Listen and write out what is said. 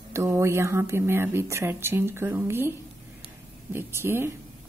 तो यहाँ पे मैं अभी थ्रेड चेंज करूंगी, देखिए।